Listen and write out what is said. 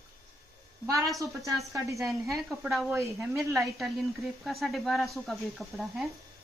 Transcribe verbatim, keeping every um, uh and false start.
बारह सौ पचास का डिजाइन है, कपड़ा वो ही है मेरे इटालियन क्रेप का, साढ़े बारह सौ का भी कपड़ा है।